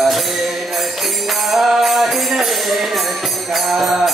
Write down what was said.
Hey Narasimha, Hey Narasimha.